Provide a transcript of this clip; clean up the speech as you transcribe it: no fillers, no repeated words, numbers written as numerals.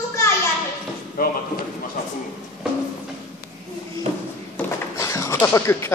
Mukaan, Jani. Joo, mä tulen, kun mä saan pullon. Good.